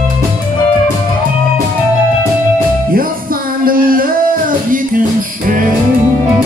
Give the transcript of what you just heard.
You'll find a love you can share.